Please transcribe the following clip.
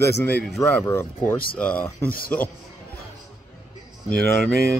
Designated driver, of course. So, you know what I mean?